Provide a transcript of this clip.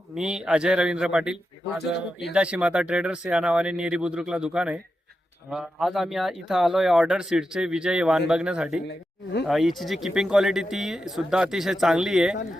मी अजय रवींद्र पाटील. माझं इंदाशी माता ट्रेडर्स या नावाने नेरी बुद्रुकला दुकान आहे. आज आम्ही इथं आलो आहे ऑर्डर सीडचे विजय वाण बघण्यासाठी. हिची जी किपिंग क्वालिटी ती सुद्धा अतिशय चांगली आहे.